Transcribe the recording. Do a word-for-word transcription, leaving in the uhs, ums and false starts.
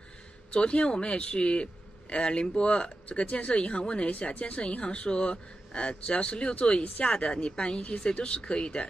昨天我们也去呃宁波这个建设银行问了一下，建设银行说，呃，只要是六座以下的，你办 E T C 都是可以的。